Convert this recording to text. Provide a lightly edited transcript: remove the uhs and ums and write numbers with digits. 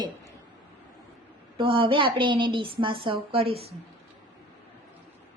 તો હવે આપણે એને ડીશમાં સર્વ કરીશું.